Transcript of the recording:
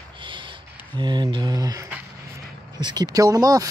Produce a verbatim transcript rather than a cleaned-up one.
And uh, just keep killing them off.